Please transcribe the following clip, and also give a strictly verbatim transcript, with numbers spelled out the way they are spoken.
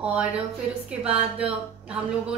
और फिर उसके बाद हम लोगों।